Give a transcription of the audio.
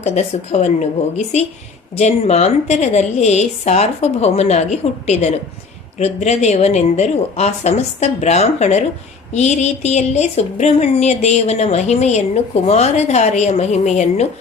ಸುಖವನ್ನು ಭೋಗಿಸಿ ಜನ್ಮಾಂತರದಲ್ಲಿ ಸಾರ್ವಭೌಮನಾಗಿ ಹುಟ್ಟಿದನು. ರುದ್ರದೇವನೆಂದರು. ಆ ಸಮಸ್ತ ಬ್ರಾಹ್ಮಣರು ಈ ರೀತಿಯಲ್ಲೇ ಸುಬ್ರಹ್ಮಣ್ಯ ದೇವನ ಮಹಿಮೆಯನ್ನು, ಕುಮಾರಧಾರೆಯ ಮಹಿಮೆಯನ್ನು.